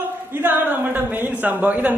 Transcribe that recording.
ഇതാണ് നമ്മളുടെ മെയിൻ സംഭവം. ഇത്.